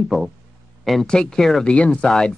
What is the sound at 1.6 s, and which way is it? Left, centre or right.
Speech, centre.